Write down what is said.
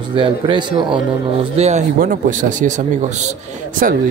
Dé al precio o no nos dé. Y bueno, pues así es, amigos. Saludos.